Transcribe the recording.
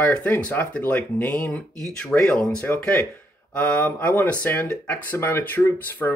Thing. So I have to like name each rail and say, okay, I want to send X amount of troops